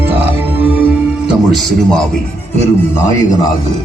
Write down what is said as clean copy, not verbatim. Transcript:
தமிழ் சினிமாவில் பெரும் நாயகனாக.